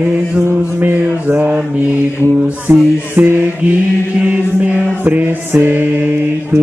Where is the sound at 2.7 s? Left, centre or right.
Right.